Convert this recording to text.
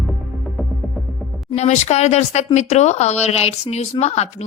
નમસ્કાર દર્શક મિત્રો, અવર રાઇટ્સ ન્યૂઝમાં આપનું.